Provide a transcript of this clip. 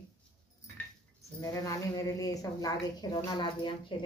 मेरे नानी मेरे लिए ये सब ला दिए, खिलौना ला दिया, हम खेले।